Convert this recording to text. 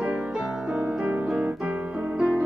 (no speech)